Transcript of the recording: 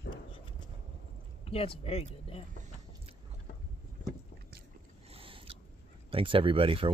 Yeah, it's very good. Yeah. Thanks everybody for